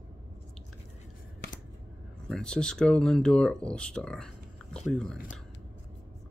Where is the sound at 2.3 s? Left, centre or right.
Centre.